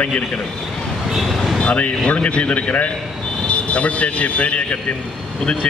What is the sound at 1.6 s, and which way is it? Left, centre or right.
A man's voice, left.